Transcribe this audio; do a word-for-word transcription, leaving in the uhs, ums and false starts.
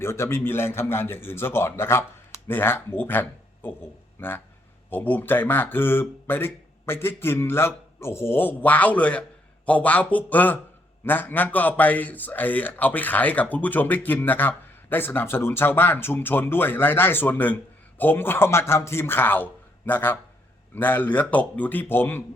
ดี๋ยวจะไม่มีแรงทำงานอย่างอื่นซะก่อนนะครับนี่ฮะหมูแผ่นโอ้โหนะ ผมภูมิใจมากคือไปได้ไปที่กินแล้วโอ้โหว้าวเลยอะพอว้าวปุ๊บเออนะงั้นก็เอาไปไอเอาไปขายกับคุณผู้ชมได้กินนะครับ ได้สนับสนุนชาวบ้านชุมชนด้วยรายได้ส่วนหนึ่ง ผมก็มาทำทีมข่าวนะครับ นะเหลือตกอยู่ที่ผม